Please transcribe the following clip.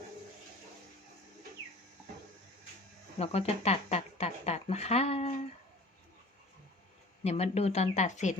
เราก็จะตัดตัดตัดตัดนะคะ เดี๋ยวมาดูตอนตัดเสร็จ